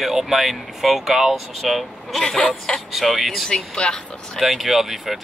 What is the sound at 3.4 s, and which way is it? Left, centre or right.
Speech, centre.